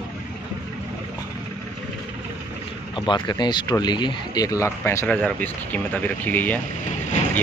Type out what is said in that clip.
अब बात करते हैं इस ट्रॉली की। 1,65,000 रुपये इसकी कीमत अभी रखी गई है। ये।